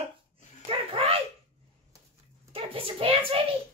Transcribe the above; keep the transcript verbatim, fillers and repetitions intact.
Gonna cry? Gonna piss your pants, maybe?